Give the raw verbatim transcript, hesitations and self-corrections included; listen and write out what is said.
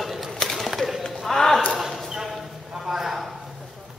啊！